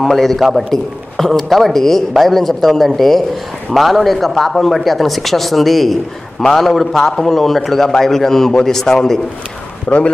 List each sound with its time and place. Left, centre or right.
0.0 s a man's voice: centre
9.8 s speech: left